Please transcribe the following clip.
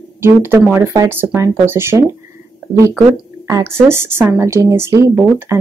Due to the modified supine position, we could access simultaneously both.